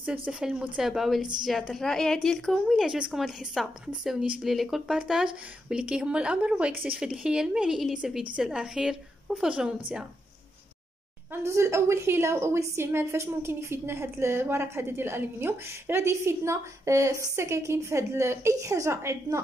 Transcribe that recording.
بزاف على المتابعة والتشجيعات الرائعة ديالكم. وإلا عجبتكم هذه الحصة ما تنساونيش ب les likes وال partage، واللي كيهم الأمر وبغى يكتشف هاد الحيل ما عليه الا فيديو الأخير وفرجه ممتعة. غندوزو لأول حيله وأول استعمال فاش ممكن يفيدنا هاد الورق هذا ديال الالومنيوم. غادي يفيدنا في السكاكين، في هاد اي حاجة عندنا.